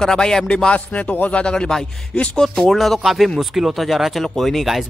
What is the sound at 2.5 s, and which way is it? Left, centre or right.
Speech, centre.